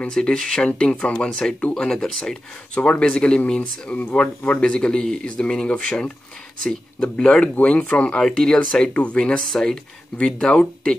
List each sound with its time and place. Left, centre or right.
0.1 s speech: centre
8.2 s speech: centre